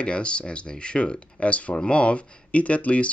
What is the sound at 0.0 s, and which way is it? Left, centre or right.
Speech, left.